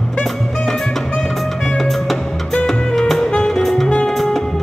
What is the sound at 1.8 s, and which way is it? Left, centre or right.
Music, centre.